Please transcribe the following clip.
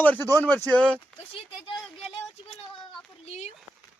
वर्ष 2 वर्ष. कशी त्याच्या गेल्या वर्षी पण वापरली.